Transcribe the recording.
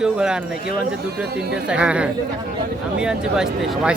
কেউ ভেড়া আনে নাই, কেউ আনছে দুটো, তিনটে, চারটে। আমি আনছি 22-23।